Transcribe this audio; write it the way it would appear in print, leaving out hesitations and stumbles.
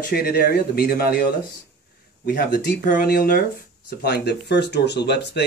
Shaded area, the medial malleolus. We have the deep peroneal nerve supplying the first dorsal web space.